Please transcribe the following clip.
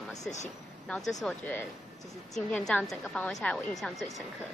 么事情。然后这是我觉得，就是今天这样整个访问下来，我印象最深刻的。